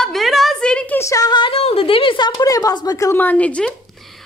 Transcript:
Beren, seninki şahane oldu. Demir, sen buraya bas bakalım anneciğim.